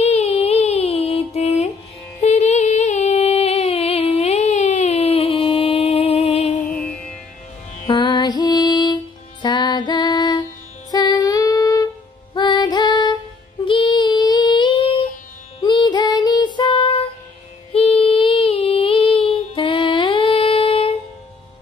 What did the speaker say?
रे. आहे सा ग सं व ध गी नि ध नि सा हि त.